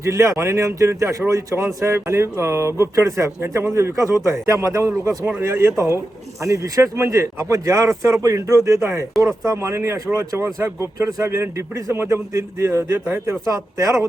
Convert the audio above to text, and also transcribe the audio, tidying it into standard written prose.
जिल्ह्यात माननीय आमचे नेते अशोकरावजी चव्हाण साहेब आणि गोपछडे साहेब यांच्यामध्ये विकास होत आहे, त्या माध्यमातून लोकांसमोर येत आहोत. आणि विशेष म्हणजे आपण ज्या रस्त्यावर आपण इंटरव्ह्यू देत आहे, तो रस्ता माननीय अशोकराव चव्हाण साहेब, गोपछडे साहेब यांनी डीपीडीच्या माध्यमातून देत आहे. ते रस्ता तयार होत.